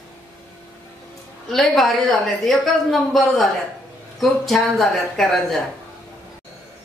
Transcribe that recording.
लय भारी झाल्यात, एकच नंबर झाल्यात, खूप छान झाल्यात करंज्या.